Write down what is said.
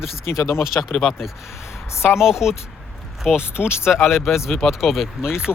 Wszystkim w wiadomościach prywatnych. Samochód po stłuczce, ale bezwypadkowy. No i słuchajcie.